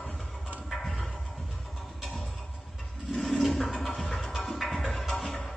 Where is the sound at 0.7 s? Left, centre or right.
Centre.